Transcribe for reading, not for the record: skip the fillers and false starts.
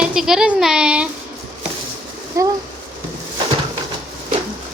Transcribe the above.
याची गरज नाही. हे बघ.